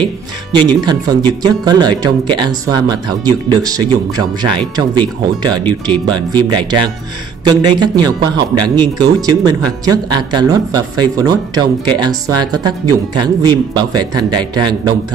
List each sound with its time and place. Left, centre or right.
0.6 s speech: centre